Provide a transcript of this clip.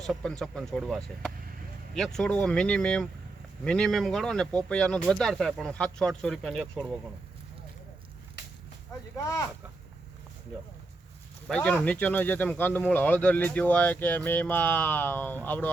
56 56 છોડવા છે. એક છોડવો મિનિમમ મિનિમમ ગણો ને, પોપૈયાનો તો વધારે થાય, પણ 700-800 રૂપિયાનો એક છોડવો ગણો. જો બાકીનો નીચેનો જે તમે કંદમૂળ હળદર લીધી હોય કે મેં એમાં આવડો.